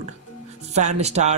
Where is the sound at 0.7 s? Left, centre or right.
Centre.